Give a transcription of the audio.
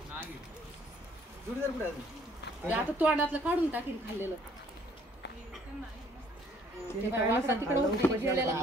जोडीदार कुठे अजून? ते आता तोंडातलं काढून टाकीन खाल्लेलं. ते बाई वाकडा तिकडं होऊन गेलेला.